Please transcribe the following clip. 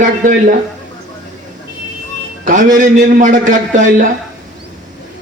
ಆಗ್ತಾ ಇಲ್ಲ, ಕಾವೇರಿ ನೀರು ಮಾಡಕ್ಕಾಗ್ತಾ ಇಲ್ಲ.